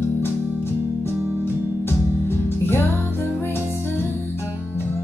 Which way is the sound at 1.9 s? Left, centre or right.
Left.